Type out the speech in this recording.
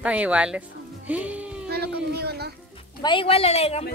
Están iguales. Solo conmigo no. Va igual a la digamos.